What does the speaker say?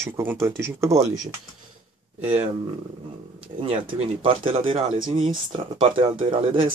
5.25 pollici. E niente, quindi parte laterale sinistra, parte laterale destra.